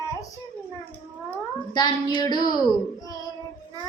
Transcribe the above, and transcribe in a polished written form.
ధన్యుడు.